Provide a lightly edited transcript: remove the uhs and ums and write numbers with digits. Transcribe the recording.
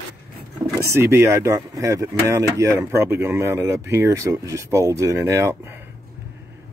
The CB, I don't have it mounted yet. I'm probably going to mount it up here so it just folds in and out.